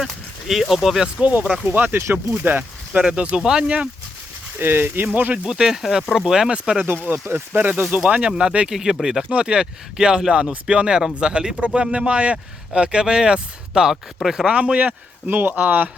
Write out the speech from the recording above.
І обов'язково врахувати, що буде передозування. І можуть бути проблеми з передозуванням на деяких гібридах. Ну, от як я глянув, з піонером взагалі проблем немає. КВС так прихрамує. Ну а